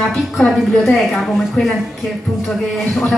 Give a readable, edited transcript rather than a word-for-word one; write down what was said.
Una piccola biblioteca come quella che appunto che ho la